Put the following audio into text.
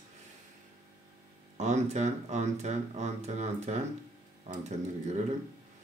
Anten, anten, anten, anten. Antenleri görelim.